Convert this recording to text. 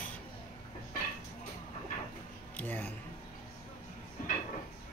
Yan.